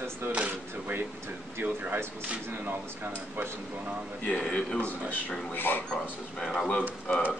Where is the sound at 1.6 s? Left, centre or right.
Right.